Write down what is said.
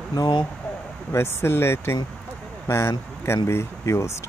No vacillating man can be used.